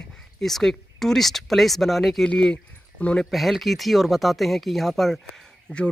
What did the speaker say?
इसको एक tourist place बनाने के लिए उन्होंने पहल की थी। और बताते हैं कि यहाँ पर जो